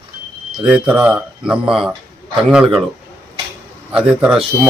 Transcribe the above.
ಅದೇ ಥರ ನಮ್ಮ ತಂಗಳ್ಗಳು, ಅದೇ ಥರ ಶಿವಮೊಗ್ಗ.